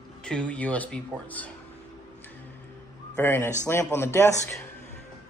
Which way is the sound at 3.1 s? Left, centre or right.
Centre.